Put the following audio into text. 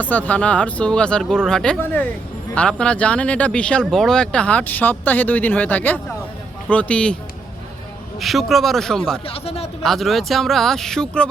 থানার চৌগাছার গরুর হাটে। আর আপনারা জানেন এটা বিশাল বড় একটা হাট, সপ্তাহে 2 দিন হয়ে থাকে, প্রতি শুক্রবার ও সোমবার। আজ রয়েছে আমরা শুক্রবার।